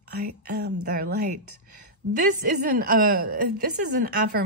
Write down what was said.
I am their light. This is an affirmation.